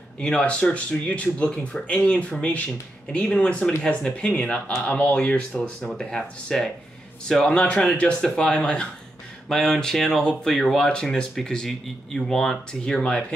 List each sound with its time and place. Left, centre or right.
0.2 s speech: centre